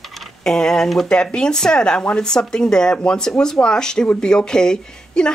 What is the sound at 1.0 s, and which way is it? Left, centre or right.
Speech, centre.